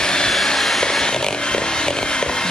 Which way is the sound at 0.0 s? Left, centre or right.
Centre.